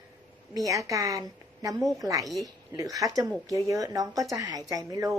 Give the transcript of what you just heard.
มีอาการน้ำมูกไหลหรือคัดจมูกเยอะๆ น้องก็จะหายใจไม่โล่ง